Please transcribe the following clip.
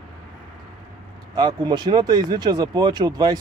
Ако машината излича за повече от 20